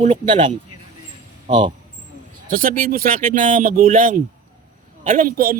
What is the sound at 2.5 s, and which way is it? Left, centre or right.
A man's voice, right.